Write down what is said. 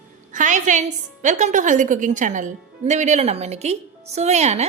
Hi friends, welcome to healthy cooking channel. இந்த வீடியோவில் நம்ம இன்றைக்கி சுவையான